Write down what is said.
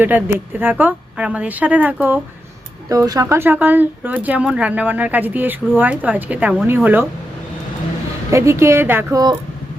ভিডিওটা দেখতে থাকো আর আমাদের সাথে থাকো। তো সকাল সকাল রোজ যেমন রান্নাবান্নার কাজ দিয়ে শুরু হয়, তো আজকে তেমনই হলো। এদিকে দেখো।